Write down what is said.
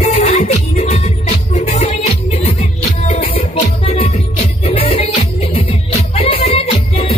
తీనుమారు తప్పులో ఎన్ని ఎల్లో, పోతరాజు కొడుకులోన ఎన్ని ఎల్లో, బల బల.